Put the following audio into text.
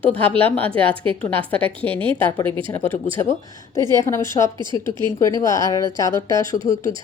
তো ভাবলাম যে আজকে একটু নাস্তাটা খেয়ে নিই, তারপরে বিছানাপত্র গুছাবো। তো এই যে এখন আমি সব কিছু একটু ক্লিন করে নিব, আর চাদরটা শুধু একটু।